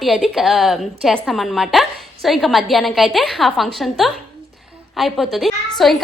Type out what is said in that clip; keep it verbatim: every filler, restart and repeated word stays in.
అది ఆ, చేస్తామన్నమాట. సో ఇంకా మధ్యాహ్నంకి అయితే ఆ ఫంక్షన్తో అయిపోతుంది. సో ఇంకా.